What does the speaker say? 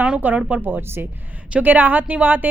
કરોડ પર પહોંચશે. જોકે રાહતની વાત.